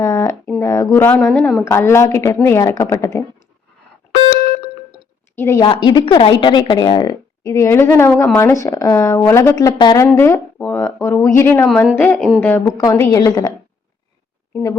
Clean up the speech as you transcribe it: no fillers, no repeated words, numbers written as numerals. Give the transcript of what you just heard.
இந்த குரான் வந்து நமக்கு அல்லாஹ் கிட்ட இருந்து இறக்கப்பட்டது. இதுக்கு ரைட்டரே கிடையாது. இது எழுதுனவங்க மனுஷ உலகத்தில் பிறந்து ஒரு உயிரினம் வந்து இந்த புக்கை வந்து எழுதலை. இந்த.